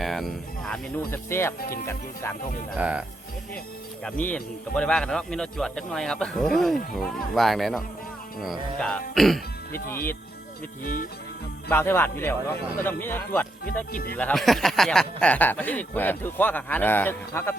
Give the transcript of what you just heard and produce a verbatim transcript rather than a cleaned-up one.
น หาเมนูแซ่บๆกินกันอยู่กลางทุ่งนี่แหละ อ่า กับมีกับบ่ได้ว่ากันเนาะเมนูจวดจักหน่อยครับ โอ้ยว่างแน่เนาะเออ กับ วิธีวิธีบ่าวไทยบ้านอยู่แล้วเนาะก็ต้องมีจวดมีแต่กินแหละครับแซ่บบัดนี้คุยกันถือคว้ากับหา อ่า หากระ